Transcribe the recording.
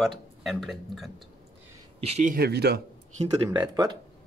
Einblenden könnt. Ich stehe hier wieder hinter dem Lightboard.